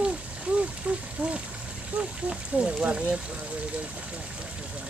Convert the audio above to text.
Yeah, well, the emperor really goes to.